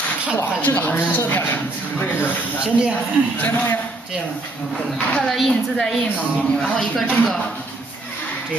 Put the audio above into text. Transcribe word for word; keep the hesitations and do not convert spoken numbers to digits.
哇，这个好，这个漂亮。先这样，先这样，这样。快乐印自带印嘛，然后一个这个。这。